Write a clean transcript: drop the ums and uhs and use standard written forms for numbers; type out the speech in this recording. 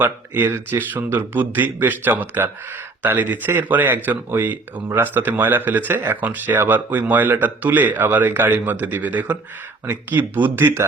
But এর যে সুন্দর বুদ্ধি বেশ চমৎকার, তালি দিচ্ছে। এরপরে একজন ওই রাস্তাতে ময়লা ফেলেছে, এখন সে আবার ওই ময়লাটা তুলে আবার ওই গাড়ির মধ্যে দিবে। দেখুন মানে কি বুদ্ধি তার।